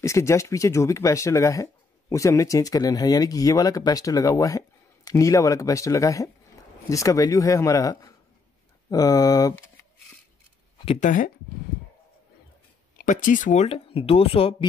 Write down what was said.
इसके जस्ट पीछे जो भी कैपेसिटर लगा है उसे हमने चेंज कर लेना है। यानी कि ये वाला कैपेसिटर लगा हुआ है, नीला वाला कैपेसिटर लगा है, जिसका वैल्यू है हमारा कितना है, 25 वोल्ट 220